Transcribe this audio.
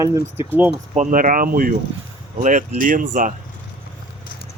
Стеклом, з панорамою, LED лінза.